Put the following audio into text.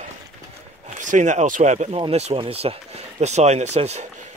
I've seen that elsewhere, but not on this one. Is the sign that says